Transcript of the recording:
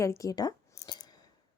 আর কি এটা।